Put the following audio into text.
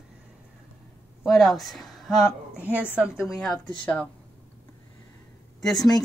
What else? Here's something we have to show. This makes